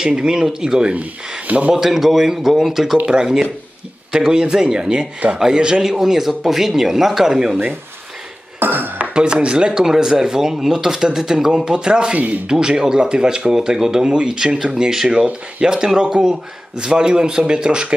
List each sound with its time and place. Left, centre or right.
0.0 s speech: right
1.7 s speech: centre
8.5 s dishes: right
9.1 s speech: right
9.8 s speech: centre